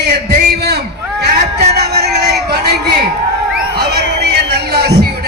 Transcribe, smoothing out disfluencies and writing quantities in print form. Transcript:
தெய்வம் கேப்டன் அவர்களை வணங்கி அவருடைய நல்லாசியுடன்.